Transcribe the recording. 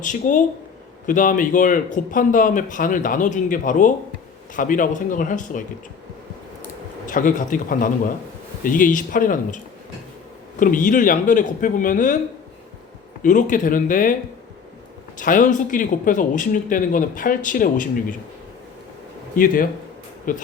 치고 그 다음에 이걸 곱한 다음에 반을 나눠준 게 바로 답이라고 생각을 할 수가 있겠죠. 자격이 같으니까 반 나눈 거야. 이게 28이라는 거죠. 그럼 2를 양변에 곱해보면은 요렇게 되는데 자연수끼리 곱해서 56 되는 거는 8, 7에 56이죠. 이해돼요? 그래서